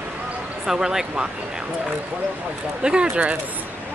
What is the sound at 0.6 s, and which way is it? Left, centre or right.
Speech, centre.